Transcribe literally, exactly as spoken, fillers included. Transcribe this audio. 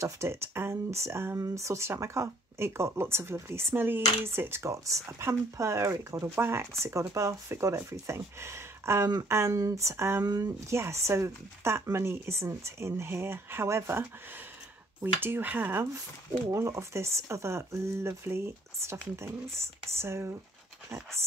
Stuffed it and um, sorted out my car. It got lots of lovely smellies, it got a pamper, it got a wax, it got a buff, it got everything. Um, and um, yeah, so that money isn't in here. However, we do have all of this other lovely stuff and things. So let's